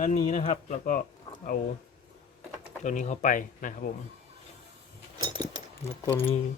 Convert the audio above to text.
ด้านนี้นะครับแล้วก็เอา ตัวนี้เข้าไปนะครับผม แล้วก็มี